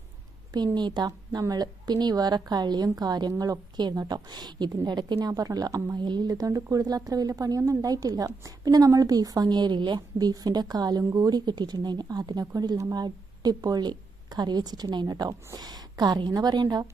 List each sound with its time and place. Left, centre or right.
0.5 s a woman's voice: right